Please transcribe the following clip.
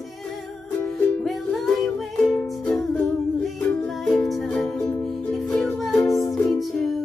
Will I wait a lonely lifetime if you ask me to?